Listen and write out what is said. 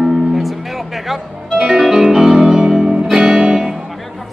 That's a middle pickup. Now here comes